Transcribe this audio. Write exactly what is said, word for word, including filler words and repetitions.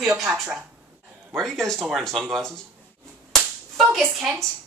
Cleopatra. Why are you guys still wearing sunglasses? Focus, Kent!